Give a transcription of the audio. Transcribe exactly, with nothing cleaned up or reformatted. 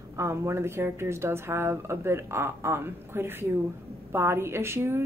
Um, one of the characters does have a bit, uh, um, quite a few body issues.